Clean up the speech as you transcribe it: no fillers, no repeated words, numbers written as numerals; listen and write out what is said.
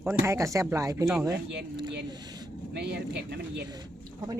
คนไทยก็แซ่บหลายพี่น้องเอ้ย มันเย็นมันเย็น ไม่ใช่เผ็ดนะมันเย็น เพราะมัน